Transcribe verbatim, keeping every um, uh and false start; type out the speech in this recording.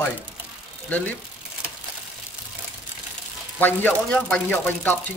Bảy lên clip. Vành hiệu bác nhá, vành hiệu vành cặp.